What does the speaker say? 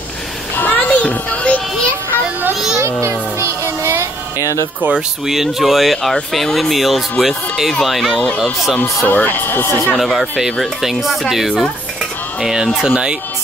Mommy, so we can't have meat. There's meat in it. And of course, we enjoy our family meals with a vinyl of some sort. This is one of our favorite things to do. And tonight,